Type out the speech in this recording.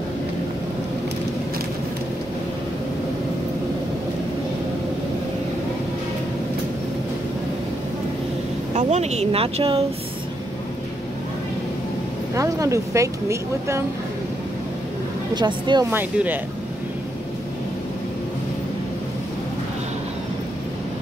I want to eat nachos. And I was going to do fake meat with them, which I still might do that.